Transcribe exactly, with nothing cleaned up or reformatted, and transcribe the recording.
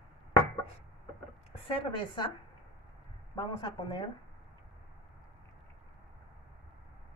Cerveza, vamos a poner.